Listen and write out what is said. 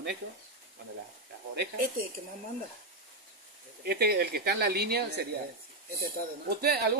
Esto, bueno, las orejas. Este es el que más manda. Este, el que está en la línea sería. Este está de más. ¿Usted algún